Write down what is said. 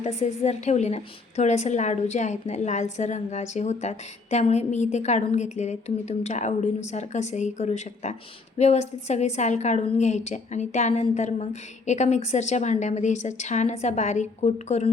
तसेच जर ठेवले ना, थोडंसं लाडू जे आहेत ना लालसर रंगाचे होतात, त्यामुळे मी इथे काढून घेतलेले आहेत. तुम्ही तुमच्या आवडीनुसार कसंही करू शकता. व्यवस्थित सगळे साल काढून घ्यायचे आणि त्यानंतर मग एका मिक्सरच्या भांड्यामध्ये ह्याचा छान असा बारीक कूट करून.